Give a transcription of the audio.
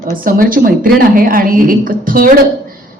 समरची मैत्रीण आहे आणि एक थर्ड.